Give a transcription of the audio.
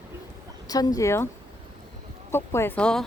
천지연 폭포에서.